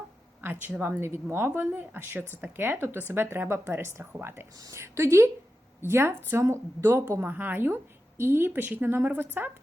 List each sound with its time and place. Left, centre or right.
0.4 s a woman's voice: right
4.5 s speech: right
4.8 s a woman's voice: right
7.2 s a woman's voice: right